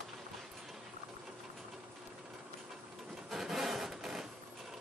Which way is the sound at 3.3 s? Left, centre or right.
Centre.